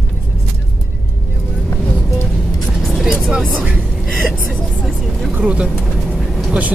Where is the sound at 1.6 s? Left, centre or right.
Left.